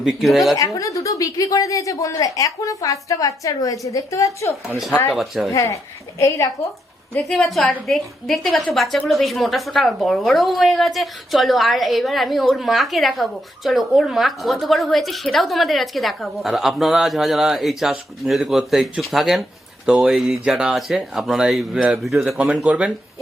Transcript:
বিক্রি হয়ে গেছে। এখনো দুটো বিক্রি করে দিয়েছে বন্ধুরা, এখনো পাঁচটা বাচ্চা রয়েছে, দেখতে পাচ্ছ? মানে সাতটা বাচ্চা হয়েছে। হ্যাঁ, এই দেখো, দেখতে পাচ্ছ? আর দেখতে পাচ্ছ বাচ্চাগুলো বেশ মোটা সোটা আর বড় বড় হয়ে গেছে। চলো আর এবার আমি ওর মাকে দেখাবো। চলো ওর মা কত বড় হয়েছে সেটাও তোমাদের আজকে দেখাবো। আর আপনারা যারা যারা এই চাষ যদি করতে ইচ্ছুক থাকেন, তো এই যেটা আছে আপনারা এই ভিডিওতে কমেন্ট করবেন।